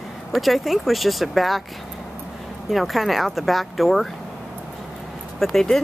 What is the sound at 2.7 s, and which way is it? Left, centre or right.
Speech, centre.